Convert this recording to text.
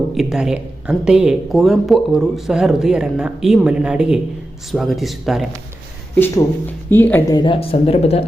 ಇದ್ದಾರೆ. ಅಂತೆಯೇ ಕುವೆಂಪು ಅವರು ಸಹೃದಯರನ್ನು ಈ ಮಲೆನಾಡಿಗೆ ಸ್ವಾಗತಿಸುತ್ತಾರೆ. ಇಷ್ಟು ಈ ಅಧ್ಯಾಯದ ಸಂದರ್ಭದ.